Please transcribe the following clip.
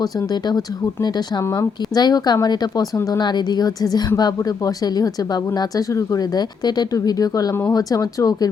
পছন্দ। এটা হচ্ছে হুটনে, এটা সাম্মাম কি, যাই হোক আমার এটা পছন্দ না। আর এদিকে হচ্ছে যে বাবুরে বসাইলি হচ্ছে বাবু নাচা শুরু করে দেয়, তো এটা একটু ভিডিও করলাম। ও হচ্ছে আমার চোখের।